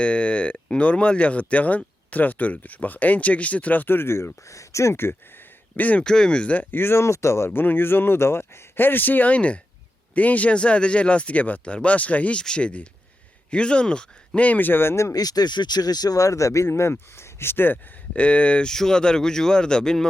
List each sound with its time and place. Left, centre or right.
0.0 s speech: centre; by 5.1 s left
5.7 s speech: centre
6.1 s speech: centre; by 15.1 s left
15.1 s speech: left
18.1 s speech: centre